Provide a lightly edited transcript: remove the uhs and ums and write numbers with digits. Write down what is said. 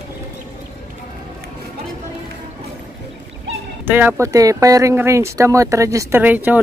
Ito ya po ti firing range da met registration.